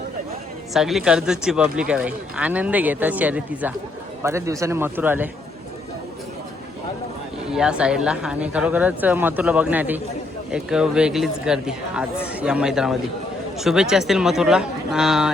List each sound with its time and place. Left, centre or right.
0.7 s a man's voice: centre
7.5 s speech: centre